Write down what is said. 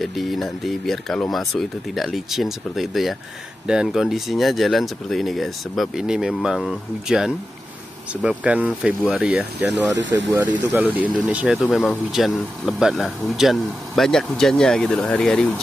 Jadi nanti biar kalau masuk itu tidak licin seperti itu ya. Dan kondisinya jalan seperti ini guys, sebab ini memang hujan. Sebab kan Februari ya, Januari Februari itu kalau di Indonesia itu memang hujan lebat lah, hujan banyak hujannya gitu loh, hari-hari hujan.